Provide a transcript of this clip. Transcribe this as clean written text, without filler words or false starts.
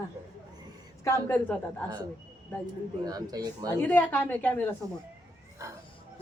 काम करीत होतात असं होय. दाजीला इथे आमचा एक माणूस इथे या कॅमेरा समोर.